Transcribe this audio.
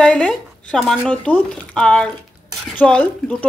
চাইলে সামান্য দুধ আর জল দুটো।